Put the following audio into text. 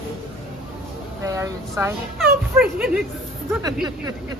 Hey, are you excited? I'm freaking excited.